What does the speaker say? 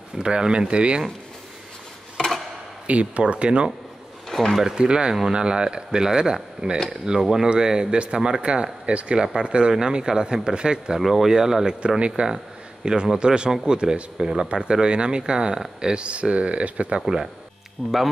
Realmente bien. Y por qué no convertirla en una ala de ladera. Lo bueno de esta marca es que la parte aerodinámica la hacen perfecta. Luego ya la electrónica y los motores son cutres, pero la parte aerodinámica es espectacular. Vamos.